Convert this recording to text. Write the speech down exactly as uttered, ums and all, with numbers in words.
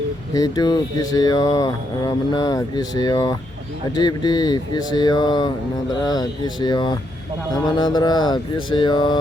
ဟေတုပစ္စယောအာရမဏပစ္စယောအဓိပတိပစ္စယောအနန္တရပစ္စယောသမနန္တရပစ္စယော။